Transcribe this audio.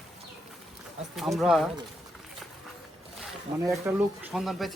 আমরা মানে একটা লোক সন্ধান পেয়েছি।